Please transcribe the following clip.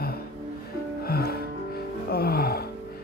Oh.